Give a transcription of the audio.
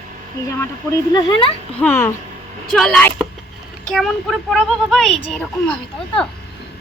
এই জামাটা পরিয়ে দিল, হ্যাঁ না? হ্যাঁ। চল আয়। কেমন করে পরাবো বাবা? এই যে এরকম ভাবে, তাই তো?